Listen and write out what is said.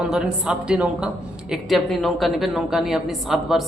ধরেন 7টি নৌকা, একটি আপনি নৌকা নেবেন, নৌকা নিয়ে আপনি 7 বার।